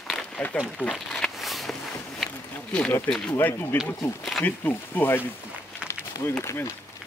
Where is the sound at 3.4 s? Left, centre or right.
Left.